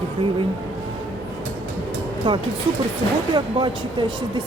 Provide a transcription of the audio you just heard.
Гривень. Так, і в супер суботу, як бачите, 60.